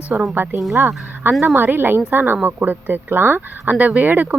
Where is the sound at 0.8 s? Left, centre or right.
Right.